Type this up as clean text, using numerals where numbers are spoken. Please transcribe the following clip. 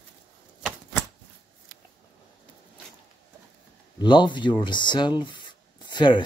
Love yourself first.